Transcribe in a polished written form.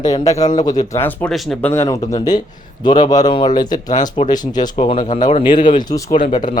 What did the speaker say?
అంటే ఎండాకాలంలో కొద్దిగా ట్రాన్స్పోర్టేషన్ ఇబ్బందిగానే ఉంటుందండి. దూరభారం వాళ్ళు అయితే ట్రాన్స్పోర్టేషన్ చేసుకోకుండా కన్నా కూడా నేరుగా వెళ్ళి చూసుకోవడం బెటర్.